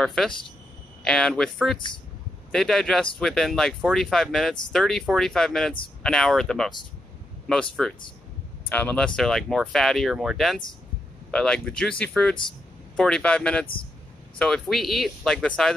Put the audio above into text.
Our fist. And with fruits, they digest within like 45 minutes, 30, 45 minutes, an hour at the most. Most fruits. Unless they're like more fatty or more dense. But like the juicy fruits, 45 minutes. So if we eat like the size